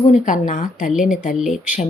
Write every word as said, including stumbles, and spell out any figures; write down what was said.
కన్నా తల్లిని తల్లి క్షమి.